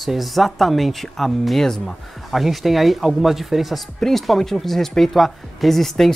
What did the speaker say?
Ser exatamente a mesma, a gente tem aí algumas diferenças, principalmente no que diz respeito à resistência.